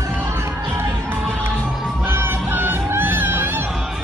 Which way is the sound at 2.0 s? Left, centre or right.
Right.